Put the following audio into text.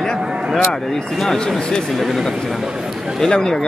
Claro, dice, no, yo no sé si es lo que no está funcionando. Es la única que.